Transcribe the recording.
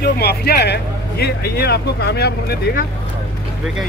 जो माफिया है ये आपको कामयाब होने देगा? देखें।